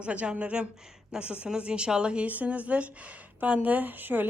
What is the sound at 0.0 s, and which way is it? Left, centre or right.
A woman's voice, centre.